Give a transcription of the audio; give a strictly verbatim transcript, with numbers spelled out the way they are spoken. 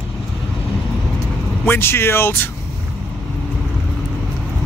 Windshield.